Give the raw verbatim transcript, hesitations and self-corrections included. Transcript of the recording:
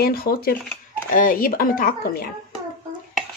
خاطر يبقى متعقم يعني.